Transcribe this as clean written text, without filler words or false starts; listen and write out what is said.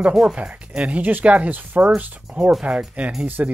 The Horpack, and he just got his first Horpack, and he said he